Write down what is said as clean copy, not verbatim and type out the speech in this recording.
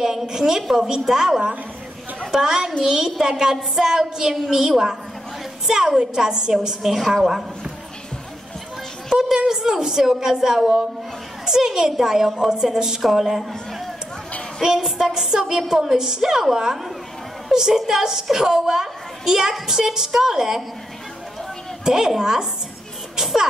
Pięknie powitała. Pani taka całkiem miła. Cały czas się uśmiechała. Potem znów się okazało, że nie dają ocen w szkole. Więc tak sobie pomyślałam, że ta szkoła jak przedszkole. Teraz w czwartek.